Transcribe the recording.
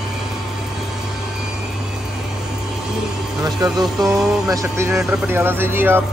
नमस्कार दोस्तों, मैं शक्ति जनरेटर पटियाला से जी। आप।